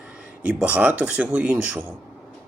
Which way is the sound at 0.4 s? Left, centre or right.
Right.